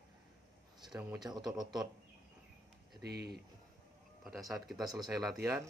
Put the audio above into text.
Sedang memecah otot-otot. Jadi pada saat kita selesai latihan,